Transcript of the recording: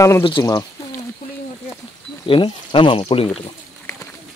வந்துருச்சுங்கம்மா. என்ன? ஆமாம் ஆமாம், புளியங்கட்டுமா.